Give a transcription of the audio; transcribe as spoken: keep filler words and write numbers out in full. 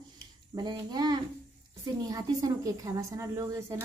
ବେଲେ ନିକେ ସେ ନିହାତି ସେନୁ କେକ୍ ଖାଇବା। ସେନ ଲୋକ୍ ସେନ।